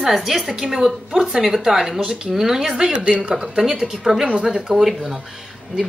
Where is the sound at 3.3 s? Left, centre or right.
Centre.